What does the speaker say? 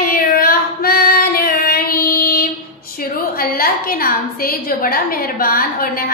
शुरू अल्लाह के नाम से जो बड़ा मेहरबान और।